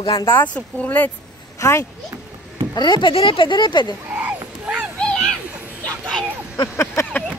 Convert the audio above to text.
Da, sub curuleț. Hai! Repede, repede, repede!